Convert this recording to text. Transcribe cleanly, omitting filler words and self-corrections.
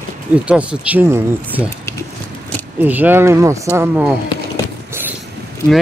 I to su činjenice. I želimo samo.